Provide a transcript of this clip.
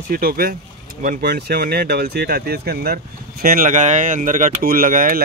सीटों पे 1.7 है, डबल सीट आती है इसके अंदर, फैन लगाया है, अंदर का टूल लगाया है।